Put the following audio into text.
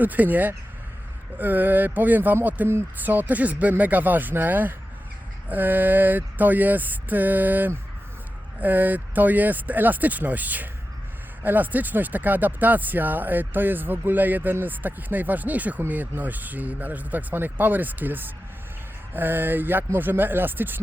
Rutynie. Powiem Wam o tym, co też jest mega ważne. To jest elastyczność. Elastyczność, taka adaptacja, to jest w ogóle jeden z takich najważniejszych umiejętności. Należy do tak zwanych power skills. Jak możemy elastycznie